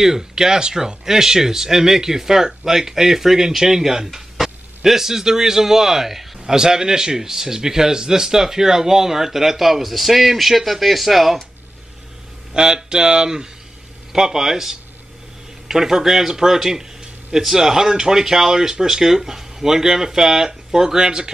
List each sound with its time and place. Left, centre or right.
0.0 s speech: centre
6.5 s speech: right; by 11.3 s centre
12.5 s speech: right